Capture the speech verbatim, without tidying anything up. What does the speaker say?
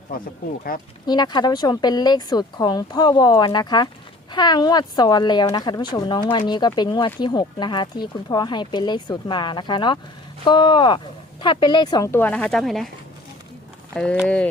รอสักครู่ครับ นี่นะคะท่านผู้ชมเป็นเลขสูตรของพ่อวอนนะคะห้างวดซ้อนแล้วนะคะท่านผู้ชมน้องงวดนี้ก็เป็นงวดที่หกนะคะ ที่คุณพ่อให้เป็นเลขสูตรมานะคะเนาะก็ถ้าเป็นเลขสองตัวนะคะจำให้นะ เออ